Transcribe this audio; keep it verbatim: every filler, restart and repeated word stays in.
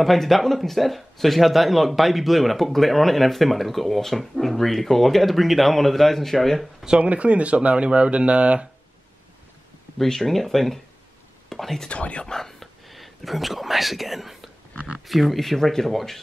I painted that one up instead. So she had that in like baby blue and I put glitter on it and everything, man. It looked awesome. It was really cool. I'll get her to bring it down one of the days and show you. So I'm gonna clean this up now anyway and uh, restring it, I think. But I need to tidy up, man. The room's got a mess again. If you if you're regular watchers.